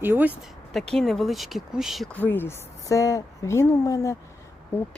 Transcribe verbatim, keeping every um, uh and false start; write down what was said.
І ось такий невеличкий кущик виріс. Це він у мене у